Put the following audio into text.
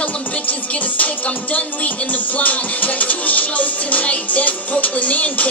Tell them bitches get a stick, I'm done leading the blind. Got two shows tonight, that's Brooklyn and